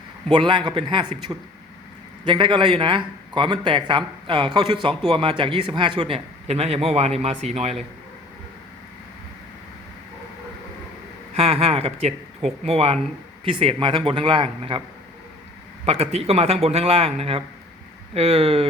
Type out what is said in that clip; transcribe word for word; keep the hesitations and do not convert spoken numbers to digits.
บนล่างก็เป็น ห้าสิบ ชุด ยังได้กำไรอยู่นะ ขอให้มันแตกสามเอ่อเข้าชุด สอง ตัวมาจาก ยี่สิบห้า ชุดเนี่ย เห็นไหมอย่างเมื่อวานเนี่ยมาสีน้อยเลย ห้าห้า กับ เจ็ด หก เมื่อวานพิเศษมาทั้งบนทั้งล่างนะครับ ปกติก็มาทั้งบนทั้งล่างนะครับ เออ